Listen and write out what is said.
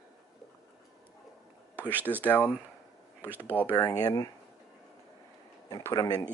Push this down, push the ball bearing in, and put them in